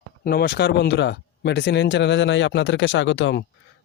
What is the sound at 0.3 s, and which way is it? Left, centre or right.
Speech, left.